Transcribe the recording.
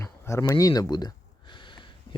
Гармонійно буде.